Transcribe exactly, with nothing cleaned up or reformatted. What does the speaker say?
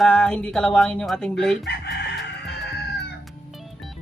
Hindi kalawangin yung ating blade.